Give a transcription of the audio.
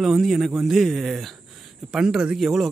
வந்து எனக்கு வந்து பண்ணுறதுக்கு எவ்வளோ